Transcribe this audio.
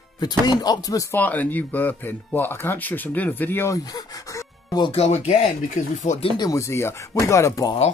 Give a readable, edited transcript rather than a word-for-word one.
Between Optimus farting and you burping, well, I can't shush, I'm doing a video. We'll go again because we thought Dindin was here. We got a bar.